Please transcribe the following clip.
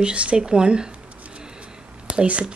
You just take one, place it.